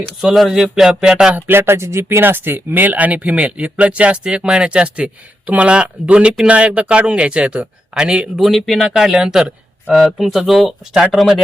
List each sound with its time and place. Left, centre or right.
0.2 s speech: centre
0.5 s music: centre
1.5 s speech: right; by 8.3 s centre
8.5 s speech: centre
9.9 s speech: centre